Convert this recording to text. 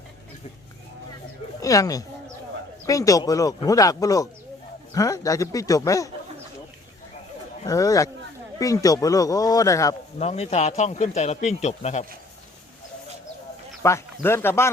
นี่ยังนี่ ปิ้งจบไปลูกหนูอยากไปลูก ฮะอยากจะปิ้งจบไหม เอออยากปิ้งจบไปลูกโอ้นะครับ น้องนิชาท่องขึ้นใจแล้วปิ้งจบนะครับ ไปเดินกลับบ้าน